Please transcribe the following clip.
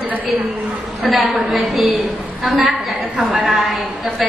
ศิลปินแสดงบนเวทีน้องนัทอยากจะทำอะไรจะเป็น